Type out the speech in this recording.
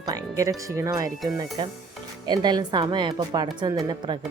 ഭയങ്കര ക്ഷീണമായിരിക്കും എന്നൊക്കെ. എന്തായാലും സമയമായപ്പോൾ പടച്ചോൻ തന്നെ പ്രകൃതി.